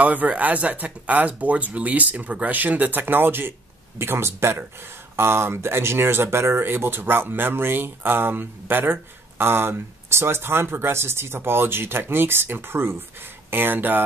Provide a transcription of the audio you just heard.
However, as boards release in progression, the technology becomes better. The engineers are better able to route memory better. So as time progresses, T-topology techniques improve. And